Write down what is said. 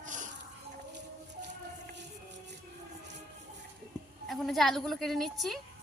এখন যে আলুগুলো কেটে নিচ্ছি।